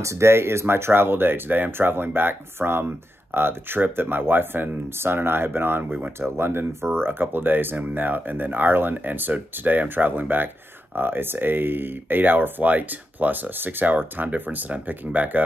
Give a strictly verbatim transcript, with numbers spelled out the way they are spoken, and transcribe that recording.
Today is my travel day. Today I'm traveling back from uh, the trip that my wife and son and I have been on. We went to London for a couple of days and now and then Ireland. And so today I'm traveling back. Uh, it's a eight hour flight plus a six hour time difference that I'm picking back up.